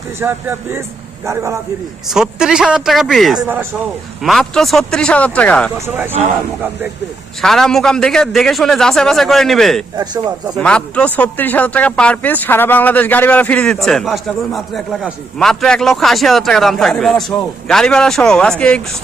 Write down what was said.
30,000 টাকা পিস, গাড়ি ভাড়া ফ্রি। 36,000 টাকা পিস। গাড়ি ভাড়া সহ। মাত্র 36,000 টাকা। দর্শক ভাই সারা মোকাম দেখবে। সারা মুকাম দেখে দেখে শুনে যাচাই বাছাই করে নিবে। 100 বার যাচাই করবে। মাত্র 36,000 টাকা পার পিস, সারা বাংলাদেশ গাড়ি ভাড়া ফ্রি দিচ্ছেন। পাঁচটা করে মাত্র 1,80,000। মাত্র 1,80,000 টাকা দাম থাকবে। গাড়ি ভাড়া সহ। গাড়ি ভাড়া সহ। আজকে এই